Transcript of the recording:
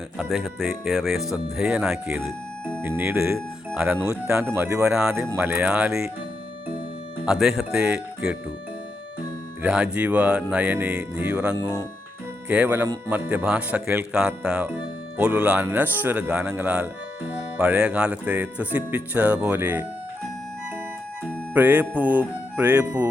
അദ്ദേഹത്തെ ഏറെ ശ്രദ്ധേയനാക്കിയത്. പിന്നീട് അരനൂറ്റാണ്ട് മതിവരാതെ മലയാളി അദ്ദേഹത്തെ കേട്ടു. രാജീവ നയനെ നീയുറങ്ങൂ, കേവലം മധ്യഭാഷ കേൾക്കാത്ത പോലുള്ള അനശ്വര ഗാനങ്ങളാൽ പഴയകാലത്തെ ത്രസിപ്പിച്ച പോലെ പ്രേപ്പു പ്രേപ്പു.